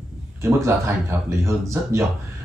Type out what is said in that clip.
Cái mức giá thành hợp lý hơn rất nhiều.